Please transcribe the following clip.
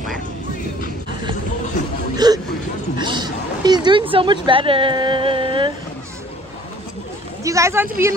He's doing so much better. Do you guys want to be in